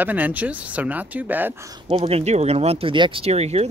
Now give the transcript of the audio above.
Inches, so not too bad. What we're going to do, we're going to run through the exterior here.